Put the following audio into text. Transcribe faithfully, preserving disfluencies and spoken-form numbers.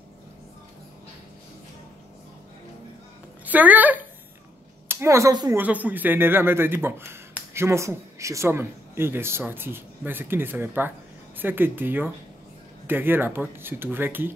Sérieux? Moi, on s'en fout, on s'en fout. Il s'est énervé en même temps, il dit, bon, je m'en fous, je sors même. Et il est sorti. Mais ce qu'il ne savait pas, c'est que dehors, derrière la porte, se trouvait qui?